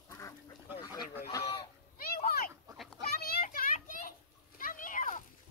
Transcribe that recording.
Of course Leroy's in it. Leroy! Come here, Jackie! Come here!